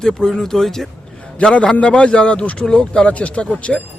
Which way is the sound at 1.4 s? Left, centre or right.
Left.